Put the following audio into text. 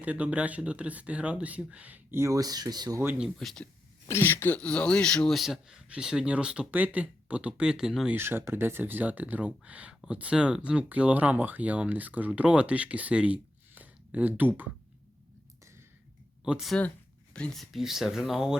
Добряче до 30 градусів. І ось ще сьогодні, бачите, трішки залишилося, що сьогодні розтопити, потопити, ну і ще прийдеться взяти дров. Оце, ну, в кілограмах я вам не скажу. Дрова трішки сирі. Дуб. Оце, в принципі, і все. Вже наговорив.